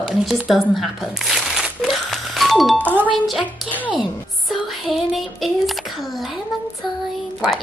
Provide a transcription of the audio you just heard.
And it just doesn't happen. No! Orange again. So her name is Clementine. Right,